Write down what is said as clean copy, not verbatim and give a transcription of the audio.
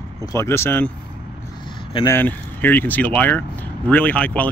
We'll plug this in. And then here you can see the wire, really high quality.